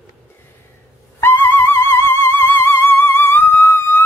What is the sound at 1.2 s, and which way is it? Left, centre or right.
Music, left.